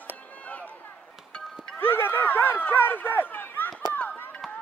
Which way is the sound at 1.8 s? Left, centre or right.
Left.